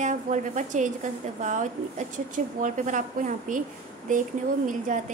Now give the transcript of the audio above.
आप wallpaper change कर सकते हो। वाह, इतने अच्छे अच्छे वॉलपेपर आपको यहाँ पे देखने को मिल जाते।